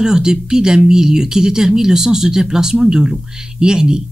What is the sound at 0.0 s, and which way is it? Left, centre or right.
A woman's voice, centre.